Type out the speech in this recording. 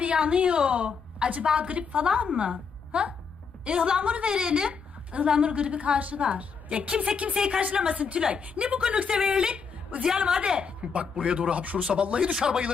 Yanıyor. Acaba grip falan mı? Ha? Ihlamur verelim. Ihlamur gribi karşılar. Ya kimse kimseyi karşılamasın Tülay. Ne bu konukseverlik? Uzayalım hadi. Bak buraya doğru hapşurursa vallahi düşer bayılır.